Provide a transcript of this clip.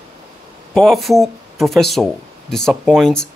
Powerful professor disappoints.